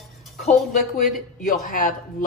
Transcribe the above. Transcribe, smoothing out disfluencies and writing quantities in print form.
Cold liquid, you'll have